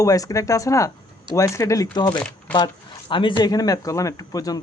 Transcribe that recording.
Y square একটা আছে না, ওয়াই স্কোয়ারটা লিখতে হবে। বাট আমি যে এখানে ম্যাথ করলাম একটু পর্যন্ত।